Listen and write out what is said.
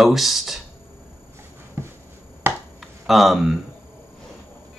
Most.